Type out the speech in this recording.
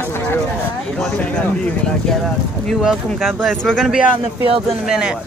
You're welcome. God bless. We're going to be out in the field in a minute.